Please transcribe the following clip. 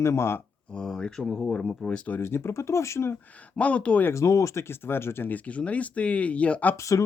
Нема, якщо ми говоримо про історію з Дніпропетровщиною. Мало того, як знову ж таки стверджують англійські журналісти, є абсолютно.